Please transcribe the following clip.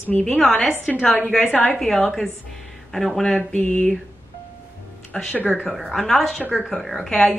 Me being honest and telling you guys how I feel, because I don't want to be a sugarcoater. I'm not a sugarcoater, okay? I